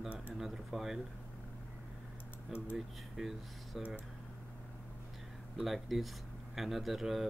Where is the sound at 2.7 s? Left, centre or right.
Centre.